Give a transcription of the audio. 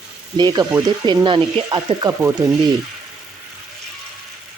లేకపోతే పెన్నానికి అతుక్కపోతుంది.